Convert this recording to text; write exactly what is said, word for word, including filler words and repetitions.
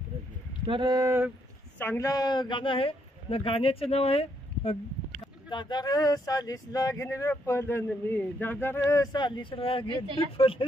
तर अ, चांगला गाणं आहे ना. गाण्याचं नाव आहे अ, दादा रे सालीसला घेन रे पलन मी, दादा रे सालीसला घेन पलन.